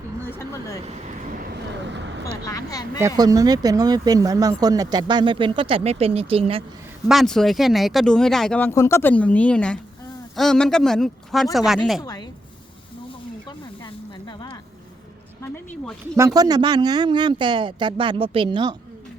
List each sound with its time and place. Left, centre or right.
0.3 s speech: centre
0.9 s vehicle: right
2.2 s speech: centre
3.2 s speech: centre
7.1 s speech: centre
13.8 s a sound: left
15.4 s a sound: centre
16.1 s speech: centre